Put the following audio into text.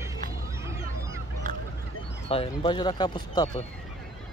Hai, nu bagi la capul sub apă.